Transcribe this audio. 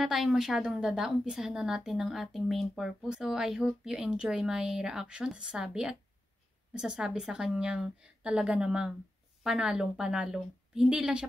Na tayong masyadong dada, umpisahan na natin ang ating main purpose. So, I hope you enjoy my reaction. Masasabi at masasabi sa kanyang talaga namang panalong panalo. Hindi lang siya.